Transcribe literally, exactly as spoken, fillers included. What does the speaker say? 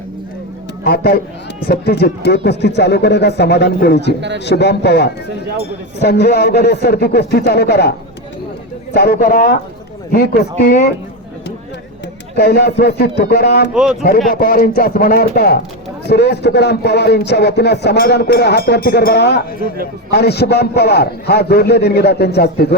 आता सत्यजित, एक कुस्ती चालू करे का समाधान कोळीची? शुभम पवार, संजय अवघडे सर, ती कुस्ती चालू करा, चालू करा. ही कुस्ती कैलासवासी तुकाराम हरिबा पवार यांच्या स्मरणार्थ सुरेश तुकाराम पवार यांच्या वतीनं. समाधान कोळी, हात वरती कर बरा. आणि शुभम पवार हा जोडले देणगीदार त्यांच्या हस्ते.